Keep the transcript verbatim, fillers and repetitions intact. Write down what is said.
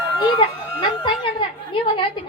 ಈಗ ನಮ್ ತಂಗಿ ಅಂದ್ರ ನೀವಾಗ ಹೇಳ್ತೀನಿ.